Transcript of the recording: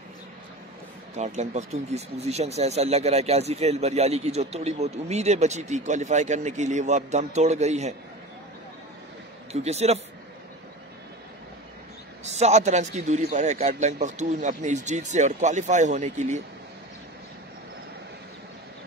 काटलंग पख्तून की इस पोजीशन से ऐसा लग रहा है कि आजी खेल बरियाली की जो थोड़ी बहुत उम्मीदें बची थी क्वालिफाई करने के लिए वो अब दम तोड़ गई है, क्योंकि सिर्फ 7 रन की दूरी पर है काटलंग पख्तून अपनी इस जीत से और क्वालिफाई होने के लिए।